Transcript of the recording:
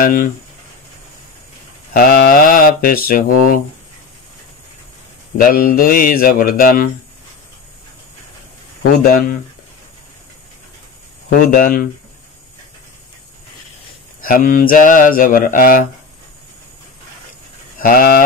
আন, হা পেশ হু, দাল দুই জবর দান, হুদান হুদান। হামজা জবর আ, হা।